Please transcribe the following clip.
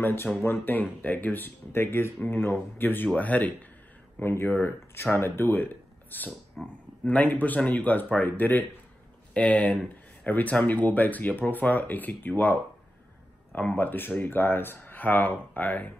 Mention one thing that gives you a headache when you're trying to do it. So 90% of you guys probably did it, and every time you go back to your profile, it kicked you out. I'm about to show you guys how I